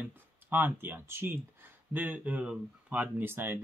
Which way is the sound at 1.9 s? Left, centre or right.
Right.